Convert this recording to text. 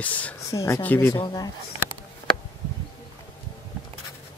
Sí, aquí viven. Hogares.